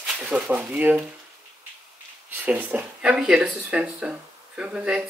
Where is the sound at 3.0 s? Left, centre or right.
Centre.